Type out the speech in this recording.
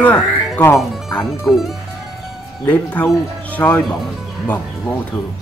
Còn ảnh cũ, đêm thâu soi bóng mộng vô thường.